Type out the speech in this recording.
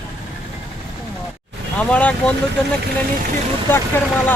আমার এক বন্ধুর জন্য কিনে নিচ্ছি রুদ্রাক্ষের মালা।